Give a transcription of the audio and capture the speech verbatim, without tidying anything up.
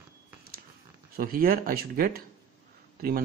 So here I should get three minus.